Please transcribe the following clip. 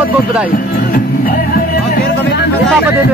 बहुत बहुत बधाई।